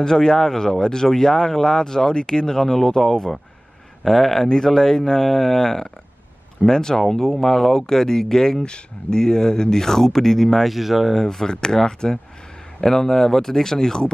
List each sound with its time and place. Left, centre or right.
0.0 s speech: left
8.6 s speech: left; by 11.1 s centre
11.1 s speech: centre